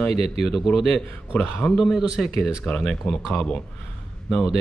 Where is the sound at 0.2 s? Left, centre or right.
Centre.